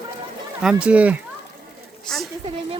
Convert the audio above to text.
आमचे आमचे सगळे.